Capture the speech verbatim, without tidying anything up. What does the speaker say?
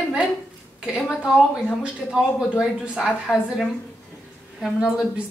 من کە ئێمە تەواو بووین، هەموو شتێ تەواو بۆ دوای دوو سەعات حازرم. مناڵە.